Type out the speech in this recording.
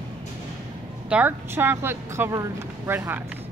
Dark chocolate covered Red Hot.